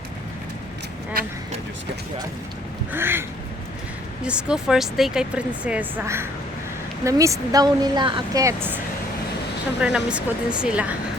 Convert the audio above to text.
Ayan. Diyos ko, first day kay Prinsesa. Na-miss daw nila akets. Siyempre, na-miss ko din sila.